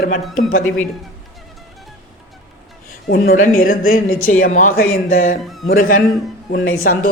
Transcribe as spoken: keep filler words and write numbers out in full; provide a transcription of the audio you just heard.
மட்டும் பதிவிடு. உன்னுடன் இருந்து நிச்சயமாக இந்த முருகன் உன்னை சந்தோஷ.